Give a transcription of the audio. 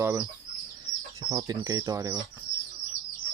ต่อเบิ่ง สิพอเป็นไก่ต่อได้บ่